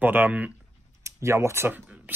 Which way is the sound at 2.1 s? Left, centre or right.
Right.